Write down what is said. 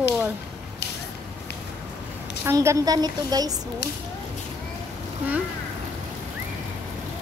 Ang ganda nito, guys, oh.